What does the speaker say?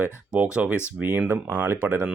Box office വീണ്ടും ആളിപ്പടരുന്ന.